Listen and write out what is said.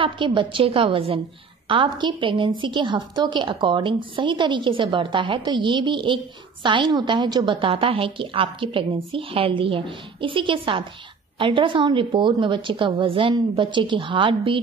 आपके बच्चे का वजन आपकी प्रेगनेंसी के हफ्तों के अकॉर्डिंग सही तरीके से बढ़ता है तो ये भी एक साइन होता है जो बताता है कि आपकी प्रेगनेंसी हेल्दी है। इसी के साथ अल्ट्रासाउंड रिपोर्ट में बच्चे का वजन, बच्चे की हार्ट बीट।